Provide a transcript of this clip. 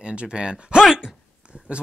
In Japan. Hey! This